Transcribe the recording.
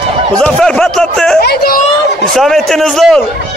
Muzaffer patlattı. Hüsamettin hızlı ol.